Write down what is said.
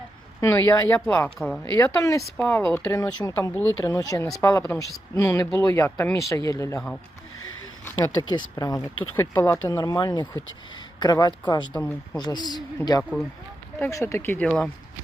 Ну, я плакала. І я там не спала. От 3 ночі ми там були, 3 ночі я не спала, тому що, ну, не було як, там Міша еле лягав. От такі справи. Тут хоч палати нормальні, хоч кровать кожному. Уже дякую. Так що такі діла.